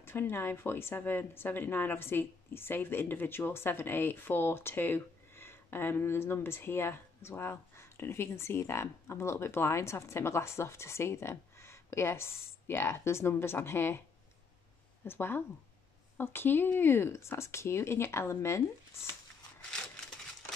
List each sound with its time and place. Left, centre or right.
0.0 s speech: left
15.0 s speech: left